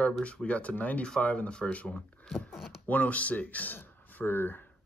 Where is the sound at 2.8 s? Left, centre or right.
Left.